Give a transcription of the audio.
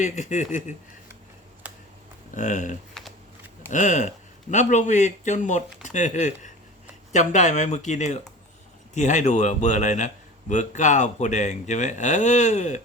ก เออ เออ นับลงไปอีกจนหมด จำได้ไหมเมื่อกี้นี่ ที่ให้ดูอะเบอร์อะไรนะ เบอร์9โพธิ์แดงใช่ไหมเออ